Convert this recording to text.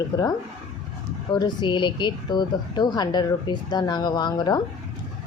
இருக்கிறோம். ஒரு சீலைக்கு 200 ருபீஸ் தான் நாங்கள் வாங்குகிறோம்.